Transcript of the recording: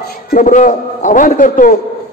नम्र आवाहन करतो.